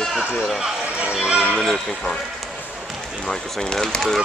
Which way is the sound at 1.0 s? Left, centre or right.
Centre.